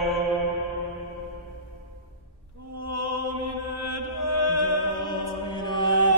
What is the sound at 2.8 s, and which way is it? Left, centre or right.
Mantra, right.